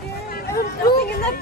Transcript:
Nothing in that.